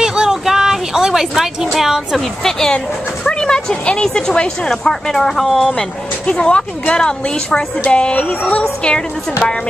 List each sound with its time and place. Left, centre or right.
0.0 s a sound: centre
1.8 s speech: centre
3.3 s a woman's voice: left; by 5.7 s centre
6.2 s a woman's voice: left